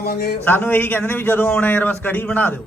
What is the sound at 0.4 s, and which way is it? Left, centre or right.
A man's voice, centre.